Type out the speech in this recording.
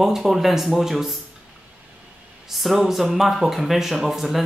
Multiple lens modules. Through the multiple convention of the lens.